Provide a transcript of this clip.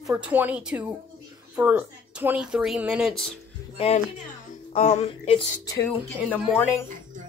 For 23 minutes, and it's 2 in the morning.